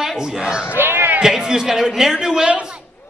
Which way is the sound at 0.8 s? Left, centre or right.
Right.